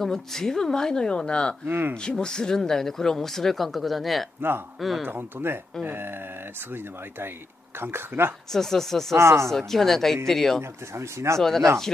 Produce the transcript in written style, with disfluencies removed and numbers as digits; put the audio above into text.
もう随分前のような気もするんだよね。これ面白い感覚だね。なあ、また本当ね、すぐにでも会いたい感覚な。そうそうそうそうそうそう。今日なんか言ってるよ。いなくて寂しいな。そう、なんか。